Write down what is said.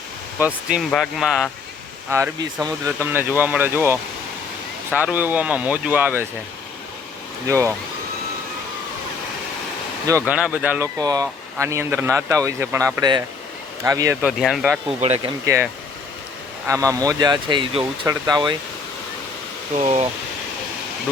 પશ્ચિમ ભાગમાં આ અરબી સમુદ્ર તમને જોવા મળે. જુઓ, સારું એવું આમાં મોજું આવે છે. જો જો ઘણા બધા લોકો આની અંદર નાતા હોય છે, પણ આપણે આવીએ તો ધ્યાન રાખવું પડે, કેમ કે આમાં મોજા છે એ જો ઉછળતા હોય તો.